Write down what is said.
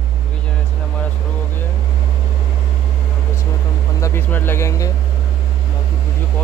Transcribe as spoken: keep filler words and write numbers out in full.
Regeneration हमारा शुरू हो गया है। अब इसमें कम पंद्रह बीस मिनट लगेंगे। बाकी वीडियो।